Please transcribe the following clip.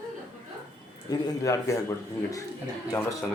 ಇಲ್ಲಿ ಅಡ್ಗೆ ಹಾಕ್ಬೇಡ್ರಿ, ಹಿಂಗೆ ಇಡ್ರಿ. ಕ್ಯಾಮ್ರಾ ಚಾಲು.